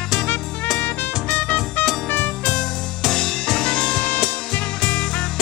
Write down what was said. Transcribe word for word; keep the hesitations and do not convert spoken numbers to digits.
(no speech)